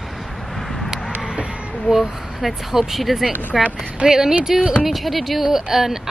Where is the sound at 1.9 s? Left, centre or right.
Centre.